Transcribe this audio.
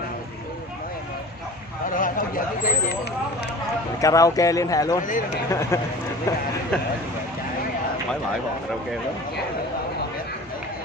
Karaoke liên hệ luôn. Mới mở karaoke đó.